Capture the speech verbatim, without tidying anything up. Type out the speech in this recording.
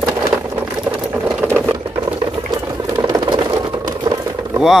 Wow.